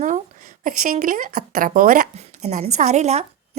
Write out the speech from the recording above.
പക്ഷേങ്കിൽ അത്ര പോരാ, എന്നാലും സാരമില്ല.